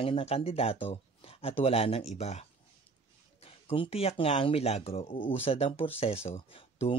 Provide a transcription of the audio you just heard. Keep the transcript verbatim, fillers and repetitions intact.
Ng kandidato at wala nang iba. Kung tiyak nga ang milagro, uusad ang proseso tungo.